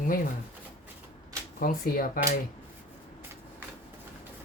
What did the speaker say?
ไม่มา ของเสียไป